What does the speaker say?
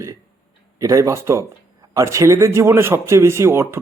এটাই বাস্তব। আর ছেলেদের জীবনে সবচেয়ে বেশি অর্থ।